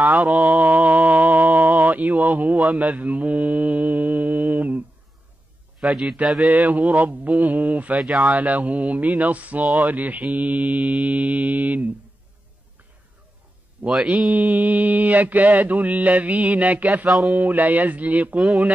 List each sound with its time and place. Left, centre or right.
0.0 s mantra: right
5.8 s a man's voice: centre
6.4 s mantra: right
8.0 s speech: centre
8.4 s mantra: right
13.8 s speech: right
14.3 s mantra: right